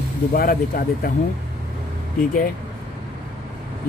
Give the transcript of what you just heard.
दोबारा दिखा देता हूँ, ठीक है।